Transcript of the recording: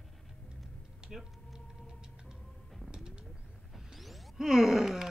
Yep.